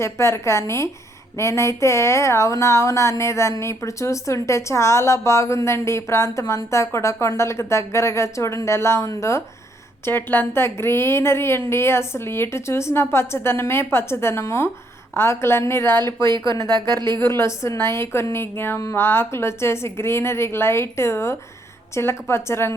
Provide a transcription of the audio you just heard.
చెప్పారు. కానీ నేనైతే అవునా అవునా అనేదాన్ని. ఇప్పుడు చూస్తుంటే చాలా బాగుందండి ఈ ప్రాంతం అంతా కూడా. కొండలకు దగ్గరగా చూడండి ఎలా ఉందో, చెట్లంతా గ్రీనరీ అండి. అసలు ఎటు చూసినా పచ్చదనమే పచ్చదనము. ఆకులన్నీ రాలిపోయి కొన్ని దగ్గర ఇగుర్లు వస్తున్నాయి, కొన్ని ఆకులు వచ్చేసి గ్రీనరీ లైట్ చిలక పచ్చ రంగు.